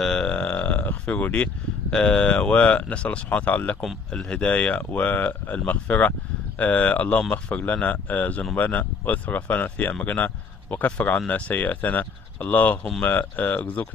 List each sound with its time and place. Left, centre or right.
0.0 s speech: centre